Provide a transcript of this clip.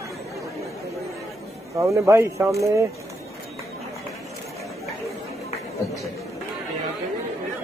सामने भाई, सामने। अच्छा।